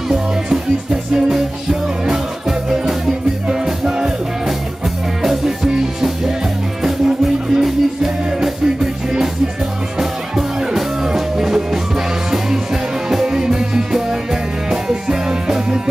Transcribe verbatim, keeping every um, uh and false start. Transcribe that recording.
More to this desolate shore, lost boat on the river Nile. Doesn't seem to care, and the wind in his hair as he reaches his last half mile. He all steps in his head before he reaches dry land, but the sound doesn't.